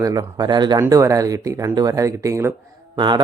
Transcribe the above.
വരാൽ 2 വരാൽ കിട്ടി. 2 വരാൽ കിട്ടിയെങ്കിലും നാടൻ.